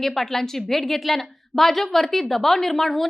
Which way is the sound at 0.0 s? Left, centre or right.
Centre.